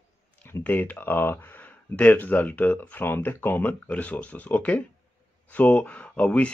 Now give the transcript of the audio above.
that result from the common resources. Okay, so we